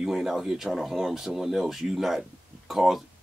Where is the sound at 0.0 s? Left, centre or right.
Centre.